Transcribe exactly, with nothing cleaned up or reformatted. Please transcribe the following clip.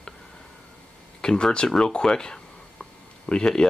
Converts it real quick. We hit yes.